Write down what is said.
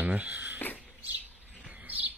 Ne?